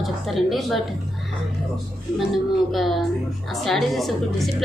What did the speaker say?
చెప్తారండి. బట్ మనము ఒక ఆ స్ట్రాటజీస్ ఒక డిసిప్లిన్.